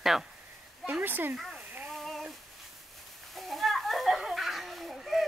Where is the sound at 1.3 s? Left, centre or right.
Centre.